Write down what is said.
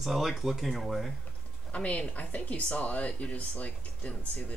Was I like looking away? I mean, I think you saw it, you just, like, didn't see the